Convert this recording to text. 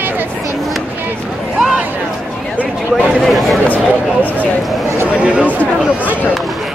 Who did you like today?